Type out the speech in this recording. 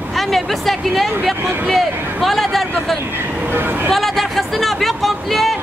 Em ê bisekinin vê komplê vala derbixin. Vala derxistina vê komplê.